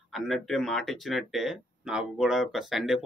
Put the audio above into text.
అన్నట్టే మాట ఇచ్చినట్టే నాకు కూడా ఒక సండే.